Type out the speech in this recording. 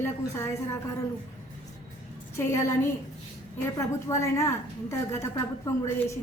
సహాయ సహకారాలు చేయాలని ఏ ప్రభుత్వాలైనా ఇంత గత ప్రభుత్వం కూడా చేసింది.